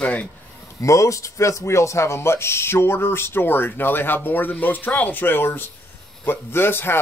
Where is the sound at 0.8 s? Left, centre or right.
Left.